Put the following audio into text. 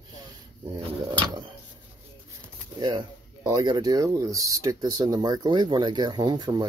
And yeah, all I gotta do is stick this in the microwave when I get home from my